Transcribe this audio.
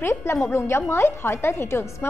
Rift là một luồng gió mới thổi tới thị trường.